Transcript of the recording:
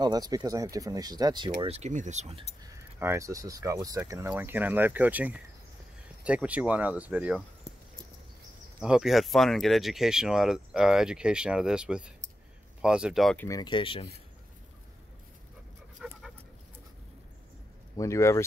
Oh, that's because I have different leashes. That's yours. Give me this one. All right, so this is Scott with Second to No One K9 Life Coaching. Take what you want out of this video. I hope you had fun and get education out of this with positive dog communication. When do you ever